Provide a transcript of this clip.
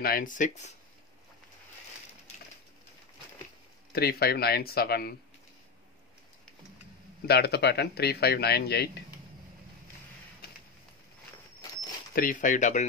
96, 3597. இந்த அடுத்த பேட்டர்ன் 3598, 3599.